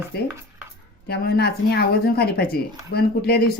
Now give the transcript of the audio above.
असते, त्यामुळे नाचणी आवर्जून खाली पाहिजे. पण कुठल्या दिवशी.